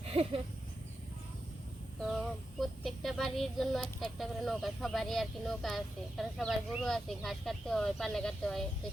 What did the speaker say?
তো প্রত্যেকটা বাড়ির জন্য একটা একটা করে নৌকা, সবারই আর কি নৌকা আছে, কারণ সবার গরু আছে, ঘাস কাটতে হয়, পানা কাটতে হয়, তো।